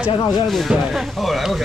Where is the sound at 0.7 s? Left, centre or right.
Right.